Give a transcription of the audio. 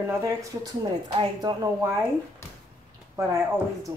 Another extra 2 minutes. I don't know why, but I always do.